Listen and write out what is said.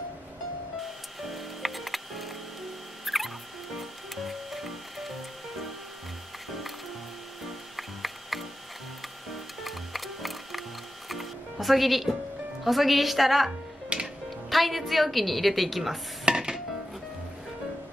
細切りしたら耐熱容器に入れていきます。